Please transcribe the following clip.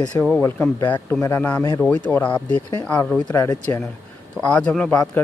कैसे हो? Welcome back to, मेरा नाम है रोहित और आप देख रहे हैं are Rohit rider channel. तो आज हम लोग बात।